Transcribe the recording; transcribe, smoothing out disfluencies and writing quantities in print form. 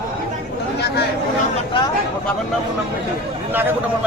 না খায় মোর নাম্বারটা, মোর বাবার নাম, মোর নাম যদি না খায় গোটা মোর।